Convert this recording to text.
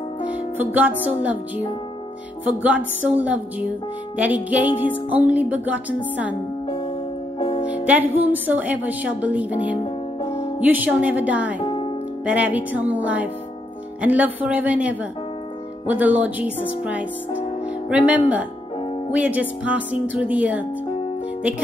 For God so loved you, for God so loved you, that he gave his only begotten Son, that whomsoever shall believe in him, you shall never die, but have eternal life, and live forever and ever with the Lord Jesus Christ. Remember, we are just passing through the earth. There